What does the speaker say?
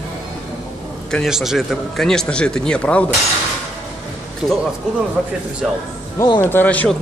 Конечно же, это неправда. Откуда он вообще это взял? Ну, это расчет.